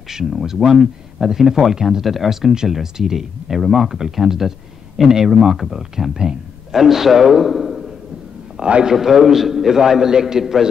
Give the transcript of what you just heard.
Was won by the Fianna Fáil candidate Erskine Childers TD, a remarkable candidate in a remarkable campaign. And so, I propose, if I'm elected president,